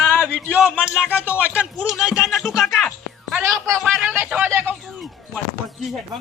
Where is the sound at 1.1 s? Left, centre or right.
Right.